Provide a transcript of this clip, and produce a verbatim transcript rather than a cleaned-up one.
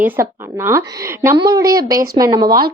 ஏசப்பான்னா நம்மளுடைய பேஸ்மெண்ட், நம்ம வாழ்க்கை.